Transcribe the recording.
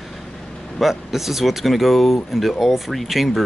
But this is what's going to go into all three chambers.